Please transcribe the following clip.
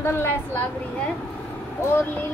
Less लाग रही है और लीला।